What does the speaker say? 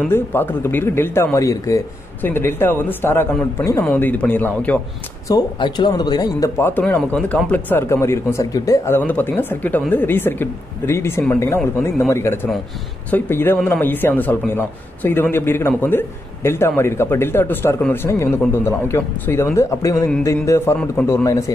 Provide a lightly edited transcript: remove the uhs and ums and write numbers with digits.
வந்து பார்க்குறதுக்கு எப்படி இருக்குது, டெல்டா மாதிரி இருக்குது. ஸோ இந்த டெல்டா வந்து ஸ்டாராக கன்வெர்ட் பண்ணி நம்ம வந்து இது பண்ணிடலாம். ஓகேவா? ஸோ ஆக்சுவலாக வந்து பார்த்தீங்கன்னா இந்த பார்த்தோன்னே நமக்கு வந்து காம்ப்ளெக்ஸாக இருக்க மாதிரி இருக்கும் சர்க்யூட்டு. அதை வந்து பார்த்தீங்கன்னா சர்க்யூட்டை வந்து ரீடிசைன் பண்ணிட்டீங்கன்னா உங்களுக்கு வந்து இந்த மாதிரி கிடச்சிரும். ஸோ இப்போ இதை வந்து நம்ம ஈஸியாக வந்து சால்வ் பண்ணிடலாம். ஸோ இது வந்து எப்படி இருக்குது, நமக்கு வந்து டெல்டா மாதிரி இருக்குது. அப்போ delta to star கன்வர்ஷனை இங்கே வந்து கொண்டு வந்துடலாம். ஓகே, ஸோ இதை வந்து அப்படியே வந்து இந்த ஃபார்மெட் கொண்டு வரணும்னா என்ன செய்யலாம்?